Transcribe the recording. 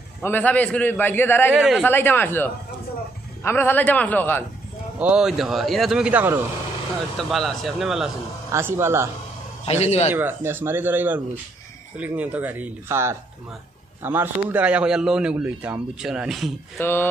ও মেসাবে scooty bike লিয়ে দাঁড়ায়, আমরা চালাইতাম আসলো। আমরা চালাইতাম আসলো ওখান। ওই দেখো, ইনা তুমি কিতা করো? তো ভালা আছি, আপনি ভালা আছেন? আছি ভালা। খাইছেন নি ভাত? মেসমারি ধরাইবার বুঝ। চুলিক নিয়ে তো গাড়ি ইলো। কার? তোমার। আমার চুল দেখাইয়া কইয়া লোন এগুলো লইতাম, বুঝছো না নি? তো।